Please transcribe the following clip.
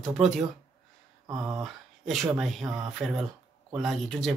थुप्रो थियो एसयुएमआई फेयरवेलको लागि जुन चाहिँ।